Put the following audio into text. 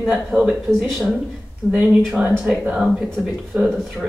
In that pelvic position, then you try and take the armpits a bit further through.